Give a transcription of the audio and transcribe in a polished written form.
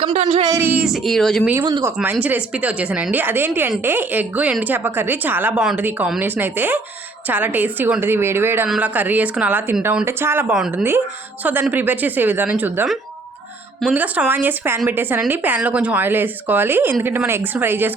Welcome to Anusha Diaries. ఈరోజు మీ ముందుకు ఒక మంచి రెసిపీతో వచ్చేసానండి. అదేంటి అంటే ఎగ్ ఎండు చేప కర్రీ. చాలా బాగుంటుంది. ఈ కాంబినేషన్ అయితే చాలా టేస్టీగా ఉంటుంది. వేడి వేడి అన్నంలా కర్రీ చేసుకుని అలా తింటూ ఉంటే చాలా బాగుంటుంది. సో దాన్ని ప్రిపేర్ చేసే విధానం చూద్దాం. ముందుగా స్టవ్ ఆన్ చేసి ప్యాన్ పెట్టేశానండి. ప్యాన్లో కొంచెం ఆయిల్ వేసుకోవాలి, ఎందుకంటే మనం ఎగ్స్ ఫ్రై.